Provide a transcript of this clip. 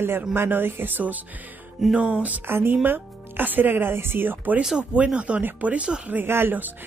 El hermano de Jesús, nos anima a ser agradecidos por esos buenos dones, por esos regalos.